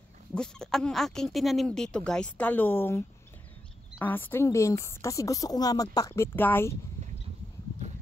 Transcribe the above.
Ang aking tinanim dito, guys, talong, string beans. Kasi gusto ko nga magpakbit, guys.